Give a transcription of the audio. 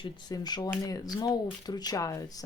Цим, що вони знову втручаються.